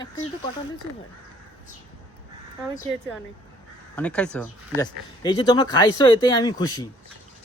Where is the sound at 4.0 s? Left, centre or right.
Centre.